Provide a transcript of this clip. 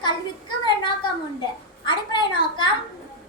கல்விக்கு ஒரு நோக்கம் உண்டு. அடிப்படை நோக்கம்.